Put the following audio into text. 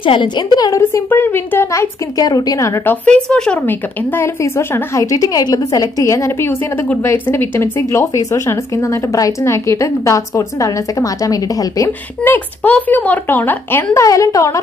Challenge എന്തിനാണ്? ഒരു simple winter night skin care routine ആണ് കേട്ടോ. Face wash or makeup? എന്തായാലും ഫേസ് വാഷ് ആണ്. ഹൈഡ്രേറ്റിംഗ് ആയിട്ടുള്ളത് സെലക്ട് ചെയ്യാൻ. ഞാനിപ്പോൾ യൂസ് ചെയ്യുന്നത് good വൈബ്സിന്റെ vitamin C glow face wash ആണ്. സ്കിൻ നന്നായിട്ട് ബ്രൈറ്റൻ ആക്കിയിട്ട് ഡാർക്ക് സ്പോട്സും ഡൾനെസ് ഒക്കെ മാറ്റാൻ വേണ്ടിയിട്ട് ഹെൽപ്പ് ചെയ്യും. Next, perfume or toner? എന്തായാലും ടോണർ.